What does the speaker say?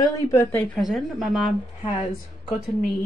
Early birthday present, my mum has gotten me